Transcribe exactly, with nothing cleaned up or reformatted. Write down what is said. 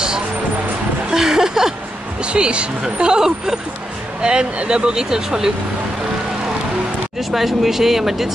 Is vies. Nee. Oh. En de burritos van Luc. Dus bij zo'n museum, maar dit